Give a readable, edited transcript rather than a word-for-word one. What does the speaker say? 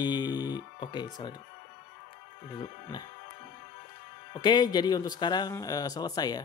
Oke, salah dulu. Ini dulu. Nah. Oke, jadi untuk sekarang selesai ya.